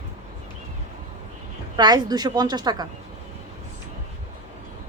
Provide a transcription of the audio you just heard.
Price 250 টাকা।